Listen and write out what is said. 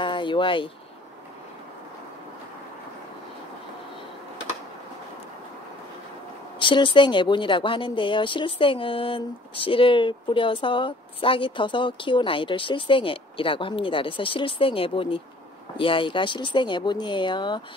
요 아이. 실생 에보니라고 하는데요. 실생은 씨를 뿌려서 싹이 터서 키운 아이를 실생이라고 합니다. 그래서 실생 에보니, 이 아이가 실생 에보니예요.